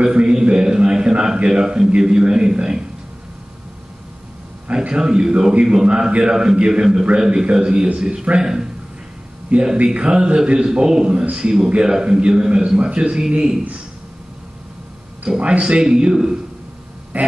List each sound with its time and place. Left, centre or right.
0.0 s a sound: right
2.0 s a man's voice: right
4.7 s a man's voice: centre
9.5 s speech: right
9.9 s a man's voice: right
15.3 s a man's voice: right